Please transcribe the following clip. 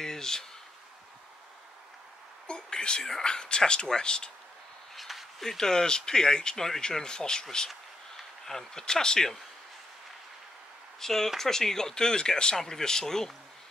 Is, oh, can you see that? TestWest. It does pH, nitrogen, phosphorus and potassium. So first thing you've got to do is get a sample of your soil.